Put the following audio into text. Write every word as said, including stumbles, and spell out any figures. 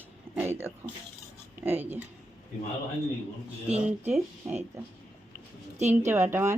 এই দেখো, এই যে তিনটে, এই তো তিনটে বাটা মাছ।